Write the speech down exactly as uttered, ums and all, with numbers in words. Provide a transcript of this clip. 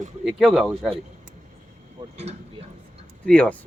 ఎక్కావుగా ఒకసారి? Three hours.